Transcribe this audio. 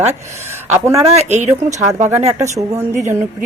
গাছ। আপনারা এইরকম ছাদ বাগানে একটা সুগন্ধি জনপ্রিয়।